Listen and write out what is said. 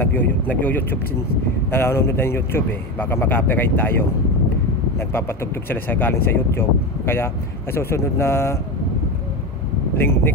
Nag-YouTube, nanonood ng YouTube eh. Baka makopyright tayo. Nagpapatugtog sila sa galing sa YouTube. Kaya sa susunod na link.